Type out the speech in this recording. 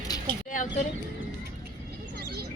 આવતો રે.